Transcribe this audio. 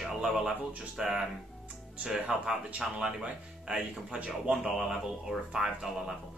At a lower level, just to help out the channel anyway. You can pledge at a $1 level or a $5 level.